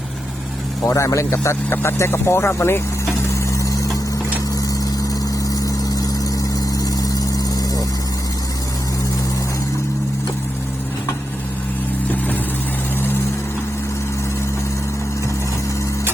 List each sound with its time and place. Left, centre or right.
0.9 s speech: left
1.7 s speech: left
3.3 s a sound: left
5.5 s vehicle: left